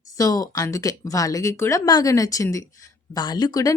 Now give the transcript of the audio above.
So అందుకే వాళ్ళకి కూడా బాగా నచ్చింది. వాళ్ళు కూడా.